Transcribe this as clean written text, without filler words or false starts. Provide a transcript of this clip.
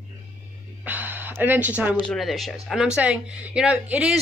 Adventure Time was one of those shows. And I'm saying, you know, it is.